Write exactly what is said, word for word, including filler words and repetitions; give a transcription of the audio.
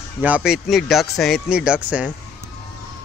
यहाँ पे इतनी डक्स हैं, इतनी डक्स हैं।